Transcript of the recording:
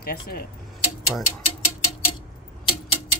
That's it. Right.